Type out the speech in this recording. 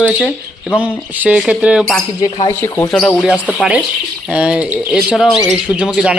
রয়েছে এবং সেক্ষেত্রে পাখি যে খায় সে খোসাটা উড়ে আসতে পারে। এছাড়াও এই সূর্যমুখী দানা।